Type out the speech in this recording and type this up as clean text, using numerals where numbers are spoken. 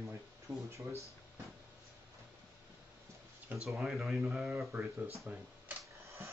My tool of choice. It's been so long I don't even know how to operate this thing.